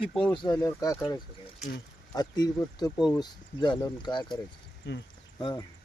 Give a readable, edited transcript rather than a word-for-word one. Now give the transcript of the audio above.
पाऊस झाल्यावर काय करायचं? अतिवृष्ट पाऊस झाल्यावर काय करायचं? हां.